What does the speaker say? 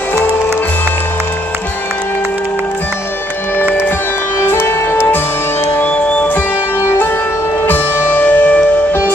(no speech)